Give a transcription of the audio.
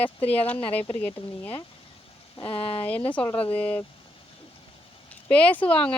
பேச தெரியாதான்னு நிறைய பேர் கேட்டிருந்தீங்க. என்ன சொல்கிறது, பேசுவாங்க.